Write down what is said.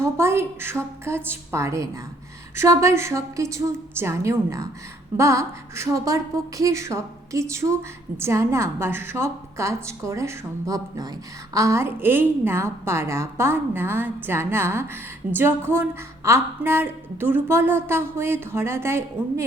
সবাই সব কাজ পারে না, সবাই সব কিছু জানেও না, বা সবার পক্ষে সব কিছু জানা বা সব কাজ করা সম্ভব নয়। আর এই না পারা বা না জানা যখন আপনার দুর্বলতা হয়ে ধরা দেয় অন্যের।